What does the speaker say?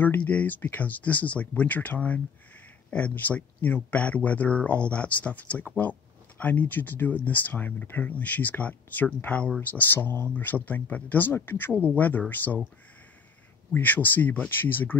30 days because this is like winter time and there's like, you know, bad weather, all that stuff. It's like, well, I need you to do it in this time. And apparently she's got certain powers, a song or something, but it doesn't control the weather. So we shall see. But she's agreed.